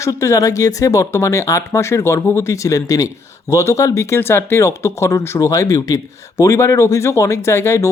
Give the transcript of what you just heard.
সূত্রে জানা গিয়েছে, বর্তমানে 8 মাসের গর্ভবতী ছিলেন তিনি। গতকাল বিকেল 4টে রক্তক্ষরণ শুরু হয় বিউটির। পরিবারের অভিযোগ, অনেক জায়গায়।